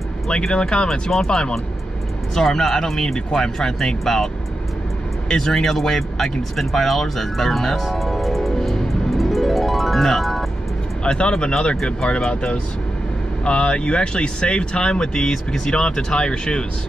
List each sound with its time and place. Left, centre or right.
0.5 s speech: left; by 4.3 s centre
5.3 s speech: centre
11.1 s speech: left
11.7 s speech: centre
12.3 s speech: left